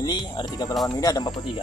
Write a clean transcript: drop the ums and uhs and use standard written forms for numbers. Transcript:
Mili, ada 38 mili, ada 43.